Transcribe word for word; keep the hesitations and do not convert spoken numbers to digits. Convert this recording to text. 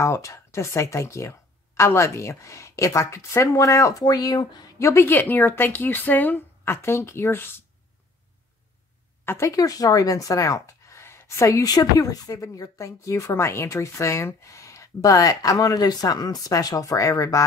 To say thank you. I love you. If I could send one out for you, you'll be getting your thank you soon. I think yours, I think yours has already been sent out. So you should be receiving your thank you for my entry soon. But I'm gonna do something special for everybody.